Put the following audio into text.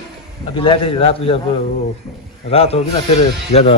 अभी लाइट है, रात को जब वो रात होगी ना फिर ज़्यादा।